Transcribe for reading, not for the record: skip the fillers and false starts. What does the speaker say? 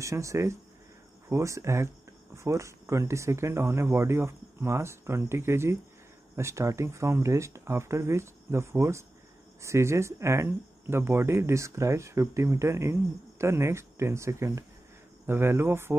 Question says force act for 20 seconds on a body of mass 20 kg starting from rest, after which the force ceases and the body describes 50 meter in the next 10 seconds. The value of force.